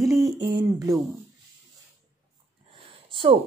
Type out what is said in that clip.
Lily in Bloom. So,